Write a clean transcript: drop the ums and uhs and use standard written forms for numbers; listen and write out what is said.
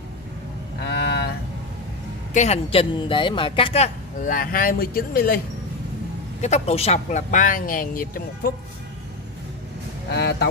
Cái hành trình để mà cắt á, là 29 mm. Cái tốc độ sọc là 3.000 nhịp trong một phút. Tổng.